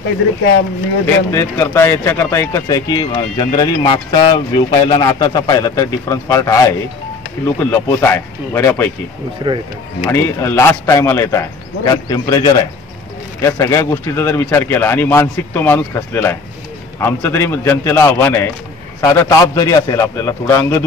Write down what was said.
काहीतरी कॅम्प नियोजन. तेच करता याच्याकरता एकच आहे की जनरली मागचा व्ह्यू पाहिला आणि आताचा पाहिला तर डिफरन्स पार्ट हा आहे की लोक लपवत आहे बऱ्यापैकी आणि लास्ट टायमाला येत आहे, त्यात टेम्परेचर आहे. या सगळ्या गोष्टीचा जर विचार केला आणि मानसिक तो माणूस खचलेला आहे. आमचं तरी जनतेला आव्हान आहे, साधा ताप जरी असेल आपल्याला थोडा अंग.